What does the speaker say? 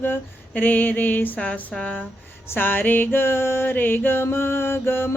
ग रे रे सा सा, सा रे ग रे ग म ग.